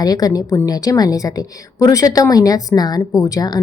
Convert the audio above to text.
करणे पुण्याचे मानले जाते. पुरुषोत्तम महिन्यात स्नान, पूजा.